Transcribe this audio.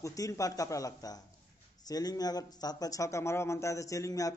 वो 3 पार्ट कपड़ा लगता है। सेलिंग में अगर 7 बाई 6 का मड़वा बनता है तो सेलिंग में।